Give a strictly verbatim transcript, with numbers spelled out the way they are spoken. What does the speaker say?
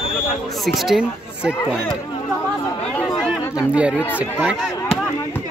Sixteen set point. M V R youth set point.